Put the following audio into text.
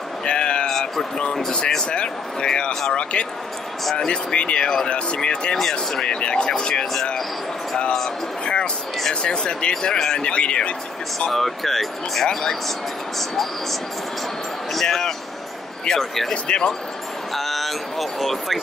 Put on the sensor, the rocket. And this video simultaneously captures the health sensor data and the video. Okay. Yeah. And yeah, Sorry, yeah. It's demo. And oh, thank.